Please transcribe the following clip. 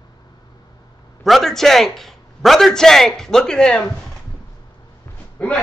Brother Tank. Brother Tank. Look at him. We might